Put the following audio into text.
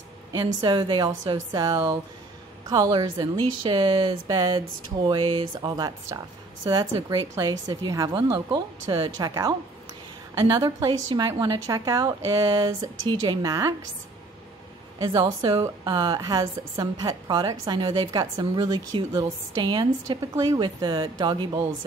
And so they also sell collars and leashes, beds, toys, all that stuff. So that's a great place if you have one local to check out. Another place you might want to check out is TJMaxx. Is also has some pet products. I know they've got some really cute little stands typically with the doggy bowls.